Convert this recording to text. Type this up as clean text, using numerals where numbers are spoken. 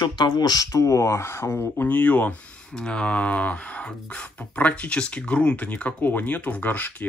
Того, что у нее практически грунта никакого нету в горшке.